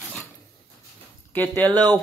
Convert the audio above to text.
Get that little